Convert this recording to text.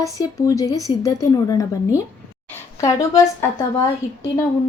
ಅಮಾವಾಸ್ಯೆ ಪೂಜೆಗೆ ಸಿದ್ಧತೆ ನೋಡೋಣ ಬನ್ನಿ. ಕಡುಬಸ್ ಅಥವಾ ಹಿಟ್ಟಿನ.